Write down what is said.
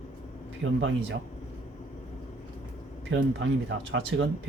변방이죠. 변방입니다. 좌측은.